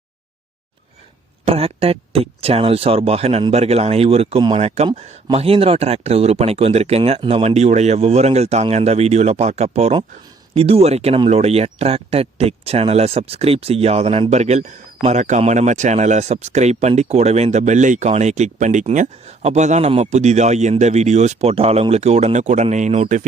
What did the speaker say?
Tractor tech channel சார்பாக நண்பர்கள் அனைவருக்கும் வணக்கம். மகேந்திரா டிராக்டர் விற்பனைக்கு வந்திருக்குங்க. இந்த வண்டியுடைய விவரங்கள் தாங்க அந்த வீடியோவில் பார்க்க போகிறோம். இதுவரைக்கும் நம்மளுடைய டிராக்டர் டெக் சேனலை சப்ஸ்கிரைப் செய்யாத நண்பர்கள் மறக்காமல் நம்ம சேனலை சப்ஸ்கிரைப் பண்ணி கூடவே இந்த பெல் ஐக்கானை கிளிக் பண்ணிக்கங்க. அப்போ தான் நம்ம புதிதாக எந்த வீடியோஸ் போட்டாலும் உங்களுக்கு உடனுக்குடனே.